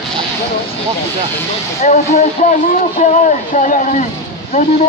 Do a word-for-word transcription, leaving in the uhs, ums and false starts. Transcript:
Et on dirait bien Léo Pérez derrière lui, le numéro.